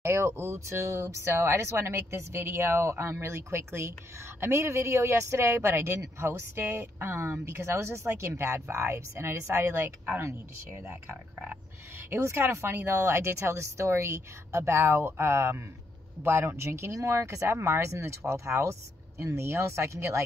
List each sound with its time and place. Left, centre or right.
0.0 s speech: right
12.1 s speech: right